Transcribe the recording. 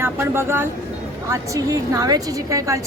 आपण बघाल, आजची ही न्हाव्याची जी काही कालची.